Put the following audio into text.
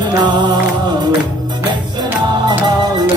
Allen, met z'n allen.